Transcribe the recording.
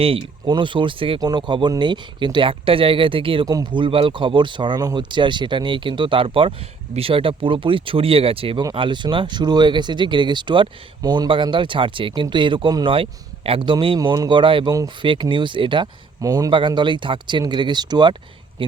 নেই, কোনো সোর্স থেকে কোনো খবর নেই, কিন্তু একটা জায়গায় থেকে এরকম ভুলভাল খবর ছড়ানো হচ্ছে আর সেটা নিয়ে কিন্তু তারপর বিষয়টা পুরোপুরি ছড়িয়ে গেছে এবং আলোচনা শুরু হয়ে গেছে যে গ্রেগ স্টুয়ার্ট মোহনবাগান দল ছাড়ছে। কিন্তু এরকম নয়, একদমই মন গড়া এবং ফেক নিউজ এটা। মোহনবাগান দলেই থাকছেন গ্রেগ স্টুয়ার্ট।